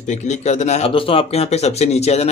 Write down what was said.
पे क्लिक कर देना है। अब दोस्तों आपको यहाँ पे सबसे नीचे आ जाना।